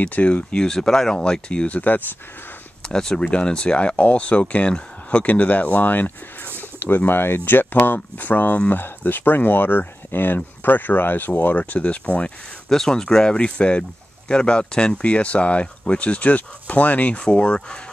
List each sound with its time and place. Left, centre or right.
0.0 s speech: left
0.7 s speech: centre
1.7 s speech: left
2.9 s speech: centre
12.6 s speech: centre